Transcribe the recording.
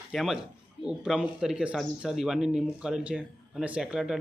તેમજ ઉપપ્રમુખ તરીકે સાજિદ શાહ દીવાનની નિમણૂક કરેલ છે અને સેક્રેટરી.